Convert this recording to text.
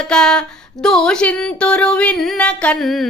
దూషింతురు విన్నకన్.